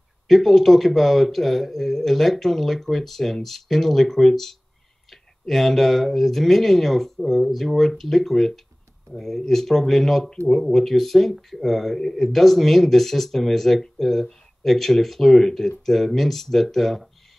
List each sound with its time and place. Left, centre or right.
0.3 s speech: centre